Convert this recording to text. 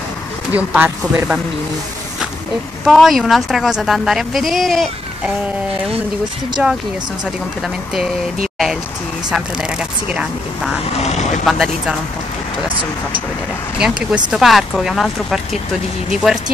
di un parco per bambini. E poi un'altra cosa da andare a vedere è uno di questi giochi che sono stati completamente divelti, sempre dai ragazzi grandi che vanno e vandalizzano un po' tutto. Adesso vi faccio vedere. E anche questo parco, che è un altro parchetto di quartiere.